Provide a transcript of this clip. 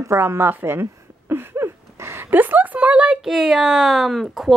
For a muffin. This looks more like a